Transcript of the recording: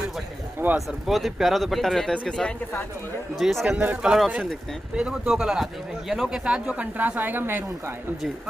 वाह सर, बहुत ही प्यारा दुपट्टा रहता है इसके साथ। जी, इसके अंदर कलर ऑप्शन देखते हैं। तो ये देखो दो कलर आते हैं, येलो के साथ जो कंट्रास्ट आएगा मैरून का आएगा। जी।